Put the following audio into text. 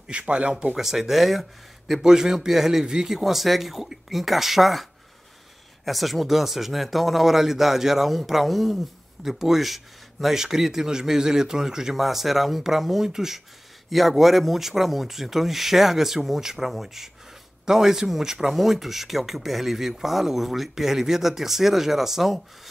Espalhar um pouco essa ideia. Depois vem o Pierre Lévy, que consegue encaixar essas mudanças, né? Então, na oralidade era um para um, depois na escrita e nos meios eletrônicos de massa era um para muitos, e agora é muitos para muitos. Então enxerga-se o muitos para muitos. Então esse muitos para muitos, que é o que o Pierre Lévy fala, o Pierre Lévy é da terceira geração.